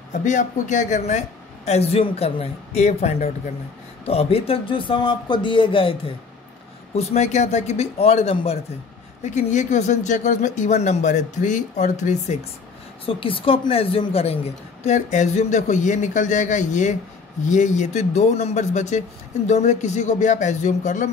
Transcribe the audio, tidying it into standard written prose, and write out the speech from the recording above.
अभी आपको क्या करना है, एज्यूम करना है, ए फाइंड आउट करना है। तो अभी तक जो सम आपको दिए गए थे उसमें क्या था कि भाई ऑड नंबर थे, लेकिन ये क्वेश्चन चेक करो, इसमें इवन नंबर है 3 और 3 6। सो किसको अपने एज्यूम करेंगे, तो यार एज्यूम देखो ये निकल जाएगा, ये, तो दो नंबर्स बचे, इन दोनों में से किसी को भी आप एज्यूम कर लो।